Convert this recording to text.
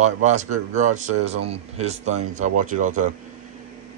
Like Vice Grip Garage says on his things, I watch it all the time.